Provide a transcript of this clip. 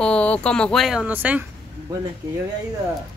O cómo fue, o no sé. Bueno, es que yo había ido a...